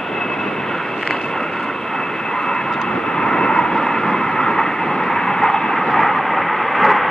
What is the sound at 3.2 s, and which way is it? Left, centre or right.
Vehicle, centre.